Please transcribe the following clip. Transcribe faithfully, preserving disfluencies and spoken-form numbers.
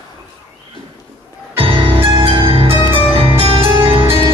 (no speech)